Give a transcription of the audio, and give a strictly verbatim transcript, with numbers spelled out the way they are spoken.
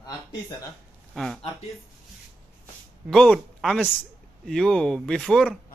Artist है ना? Ah. Artist. Good. أمس you before.